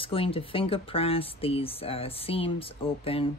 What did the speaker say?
Just going to finger press these seams open.